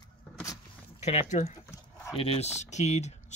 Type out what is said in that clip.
Connector. It is keyed.